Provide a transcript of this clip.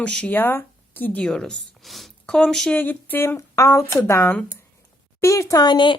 Komşuya gidiyoruz. Komşuya gittim. 6'dan bir tane.